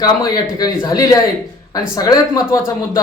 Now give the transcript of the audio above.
कामं या ठिकाणी झालेली आहेत. आणि सगळ्यात महत्त्वाचा मुद्दा.